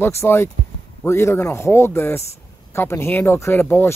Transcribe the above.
Looks like we're either going to hold this cup and handle, create a bullish